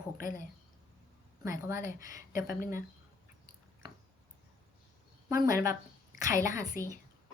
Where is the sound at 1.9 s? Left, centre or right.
Centre.